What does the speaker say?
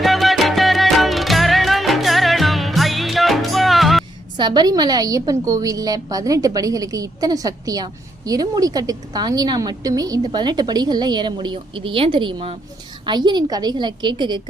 சபரிமலை ஐயப்பன் கோவிலில் 18 படிகளுக்கு இத்தனை சக்தியா? இருமுடி கட்டுக்கு தாங்கினா மட்டுமே இந்த 18 படிகளில் ஏற முடியும். இது ஏன் தெரியுமா? ஐயனின் கதைகளை கேட்க கேட்க.